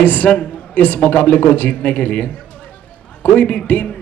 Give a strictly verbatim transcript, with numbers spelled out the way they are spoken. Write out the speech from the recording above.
Run इस मुकाबले को जीतने के लिए कोई भी टीम।